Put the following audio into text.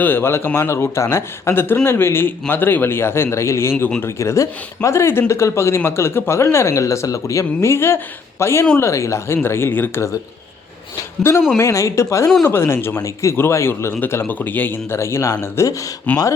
வழக்கமான ரூட்டான அந்த திருநெல்வேலி மதுரை வழியாக இந்த ரயில் இயங்கி கொண்டிருக்கிறது. மதுரை திண்டுக்கல் பகுதி மக்களுக்கு பகல் நேரங்களில் செல்லக்கூடிய மிக பயனுள்ள ரயிலாக இந்த ரயில் இருக்கிறது. தினமுமே நைட்டு 11:15 மணிக்கு குருவாயூரிலிருந்து கிளம்பக்கூடிய இந்த ரயிலானது மறு